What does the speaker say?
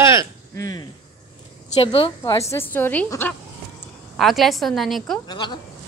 చెప్పు, what's the story? ఆ class ఉందా నీకు?